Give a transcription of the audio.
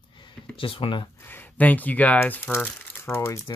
Just want to thank you guys for always doing.